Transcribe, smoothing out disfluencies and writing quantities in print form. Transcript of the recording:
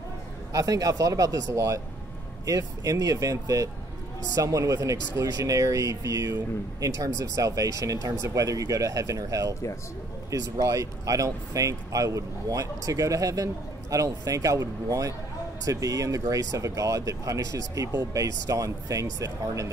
I think I've thought about this a lot. If in the event that someone with an exclusionary view in terms of salvation, in terms of whether you go to heaven or hell, is right, I don't think I would want to go to heaven. I don't think I would want to be in the grace of a God that punishes people based on things that aren't in